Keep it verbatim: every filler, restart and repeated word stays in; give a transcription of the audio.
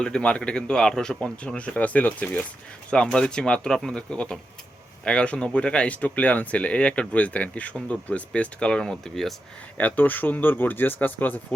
Already মার্কেটে কিন্তু আঠারোশো পঞ্চাশ উনিশশো টাকা সেল হচ্ছে ভিউয়ার্স। সো আমরা দিচ্ছি মাত্র আপনাদেরকে কত? এগারোশো নব্বই টাকা স্টক ক্লিয়ারেন্স সেলে। এই একটা ড্রেস দেখেন, কি সুন্দর ড্রেস, পেস্ট কালারের মধ্যে ভিউয়ার্স, এত সুন্দর গর্জিয়াস কাজ করা আছে।